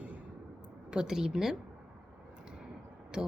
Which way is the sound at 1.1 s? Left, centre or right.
Centre.